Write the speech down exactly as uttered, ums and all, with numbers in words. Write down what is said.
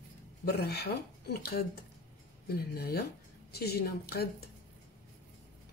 بالراحة ونقاد من هنايا تيجينا مقاد.